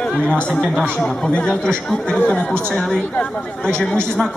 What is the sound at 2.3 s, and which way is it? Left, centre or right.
Speech, left.